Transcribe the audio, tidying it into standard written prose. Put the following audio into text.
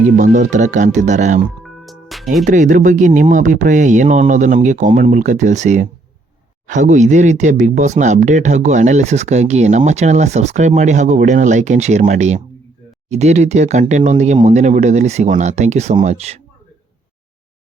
ಬಂದವ್ರ ಥರ ಕಾಣ್ತಿದ್ದಾರೆ. ಸ್ನೇಹಿತರೆ, ಇದ್ರ ಬಗ್ಗೆ ನಿಮ್ಮ ಅಭಿಪ್ರಾಯ ಏನು ಅನ್ನೋದು ನಮಗೆ ಕಾಮೆಂಟ್ ಮೂಲಕ ತಿಳಿಸಿ. ಹಾಗೂ ಇದೇ ರೀತಿಯ ಬಿಗ್ ಬಾಸ್ನ ಅಪ್ಡೇಟ್ ಹಾಗೂ ಅನಾಲಿಸಿಸ್ಗಾಗಿ ನಮ್ಮ ಚಾನಲ್ನ ಸಬ್ಸ್ಕ್ರೈಬ್ ಮಾಡಿ ಹಾಗೂ ವಿಡಿಯೋನ like and share ಮಾಡಿ. ಇದೇ ರೀತಿಯ ಕಂಟೆಂಟ್ನೊಂದಿಗೆ ಮುಂದಿನ ವಿಡಿಯೋದಲ್ಲಿ ಸಿಗೋಣ. Thank you so much.